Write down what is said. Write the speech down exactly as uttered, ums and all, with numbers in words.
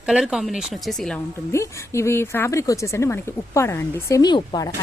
Colour combination వచ్చేసి ఇలా ఉంటుంది. ఇవి ఫ్యాబ్రిక్ వచ్చేసండి మనకి ఉప్పాడ అండి, సెమీ ఉప్పాడ.